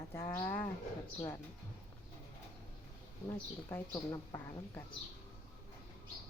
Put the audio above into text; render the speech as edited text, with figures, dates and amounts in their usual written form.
จ้าเพื่อนๆ มากินไก่ต้มน้ำปลานำกัน